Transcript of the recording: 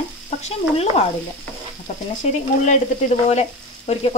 പക്ഷേ മുള്ള് പാടില്ല. അപ്പം പിന്നെ ശരി, മുള്ളെടുത്തിട്ട് ഇതുപോലെ ഒരിക്കൽ.